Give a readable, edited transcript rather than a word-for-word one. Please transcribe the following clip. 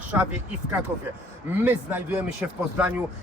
Warszawie i w Krakowie. My znajdujemy się w Poznaniu.